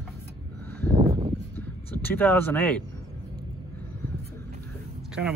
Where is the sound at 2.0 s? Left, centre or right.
Centre.